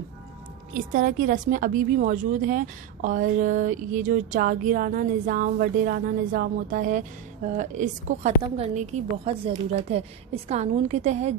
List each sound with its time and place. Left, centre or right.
0.7 s a woman's voice: right